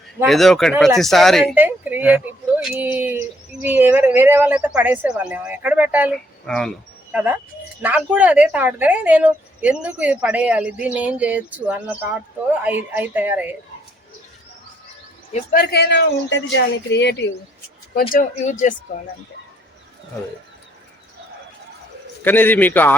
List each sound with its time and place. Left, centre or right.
0.2 s speech: centre
15.3 s speech: left
15.7 s speech: left
18.1 s speech: left
22.2 s a man's voice: centre